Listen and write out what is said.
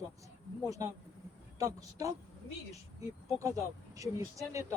Можна так став, вмієш і показав, що вмієш. Це не так.